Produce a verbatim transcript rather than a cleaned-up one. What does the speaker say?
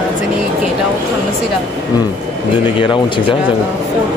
जोंनि गेटआव थांनोसै दा। जोंनि गेटआव उनथिंजा जों।